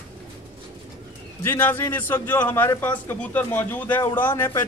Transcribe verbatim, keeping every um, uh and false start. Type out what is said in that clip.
जी नाज़रीन, इस वक्त जो हमारे पास कबूतर मौजूद है, उड़ान है।